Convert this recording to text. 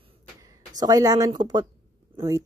So, kailangan ko po, wait.